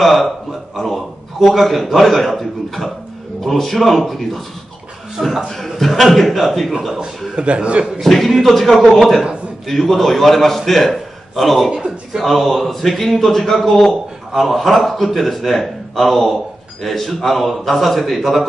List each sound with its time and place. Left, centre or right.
0.0 s a man's voice: centre
5.5 s a man's voice: centre
7.3 s a man's voice: right
8.0 s a man's voice: centre
11.7 s a man's voice: centre
12.2 s a man's voice: centre